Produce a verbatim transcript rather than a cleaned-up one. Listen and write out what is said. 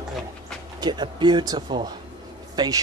Get a beautiful facial.